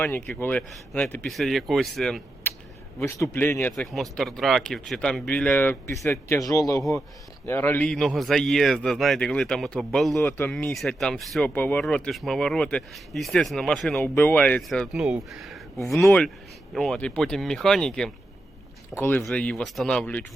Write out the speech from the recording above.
Механіки, коли, знаєте, після якогось виступлення цих монстр-траків, чи там після тяжелого ралійного заїзду, знаєте, коли там ото болото місять, там все, повороти, шмавороти, естественно, машина вбивається, ну, в ноль. От, і потім механіки, коли вже її восстанавливають.